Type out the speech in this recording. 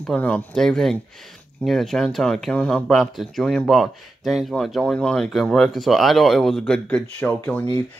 Dave Hing, yeah, John Tyler, Kevin Hunt Baptist, Julian Bart, James Bond, Joey Line, so I thought it was a good show, Killing Eve.